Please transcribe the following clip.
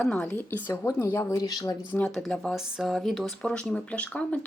Каналі. І сьогодні я вирішила відзняти для вас відео з порожніми пляшками.